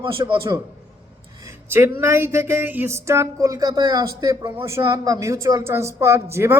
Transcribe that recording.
মাসে বছর। চেন্নাই থেকে ইস্টার্ন কলকাতায় আসতে প্রমোশন বা মিউচুয়াল ট্রান্সফার যেভাবে।